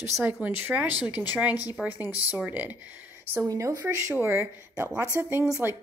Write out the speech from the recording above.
Recycle and trash so we can try and keep our things sorted. So we know for sure that lots of things like